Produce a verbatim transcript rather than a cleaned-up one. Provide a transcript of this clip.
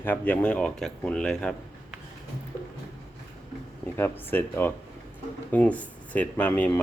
ครับยังไม่ออกจากหุ่นเลยครับ นี่ครับเสร็จออก เพิ่งเสร็จมาใหม่